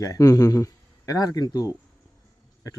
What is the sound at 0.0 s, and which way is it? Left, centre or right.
A man's voice, left.